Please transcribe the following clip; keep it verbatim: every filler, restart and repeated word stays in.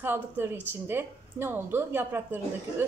Kaldıkları için de ne oldu? Yapraklarındaki öz